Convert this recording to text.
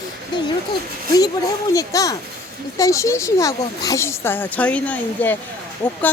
근데 이렇게 구입을 해보니까 일단 싱싱하고 맛있어요. 저희는 이제 옥광.